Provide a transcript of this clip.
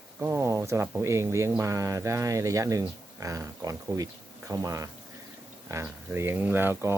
ก็สำหรับผมเองเลี้ยงมาได้ระยะหนึ่ง ก่อนโควิดเข้ามา เลี้ยงแล้วก็